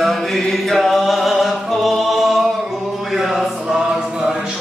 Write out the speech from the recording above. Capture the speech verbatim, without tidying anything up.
Дитятко у яслах знайшов.